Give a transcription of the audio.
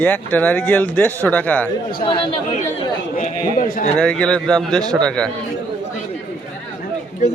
একটা নারকেল 150 টাকা। এই নারকেলের দাম 150 টাকা।